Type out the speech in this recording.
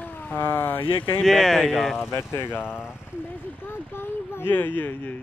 हाँ ये कहीं बैठेगा, बैठेगा। ये।